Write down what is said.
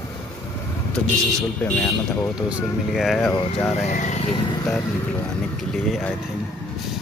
तो जिस स्कूल पे हमें आना था वो तो स्कूल मिल गया है और जा रहे हैं प्रिंटर निकलवाने के लिए I think.